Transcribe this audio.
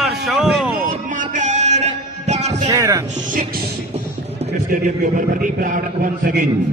Shot. 6 run. 6 stadium के ऊपर Pradeep Rawat once again.